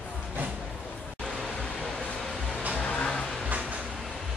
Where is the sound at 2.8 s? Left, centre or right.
Left.